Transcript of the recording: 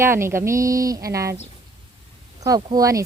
จ้านี่ก็มีอันน่ะ ครอบครัวนี่